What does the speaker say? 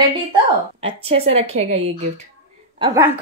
Ready तो अच्छे से रखेगा ये गिफ्ट। अब।